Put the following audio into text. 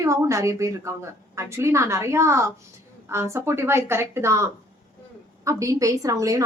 நிறைய பேர் இருக்காங்க. ஆக்சுவலி நான் நிறைய சப்போர்ட்டிவா இது கரெக்ட் தான் அப்படின்னு பேசுறவங்களையும்.